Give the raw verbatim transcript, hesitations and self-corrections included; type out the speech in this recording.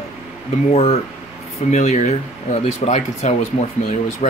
The more familiar, or at least what I could tell was more familiar, was